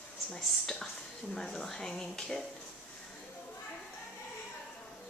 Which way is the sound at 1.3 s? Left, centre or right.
Centre.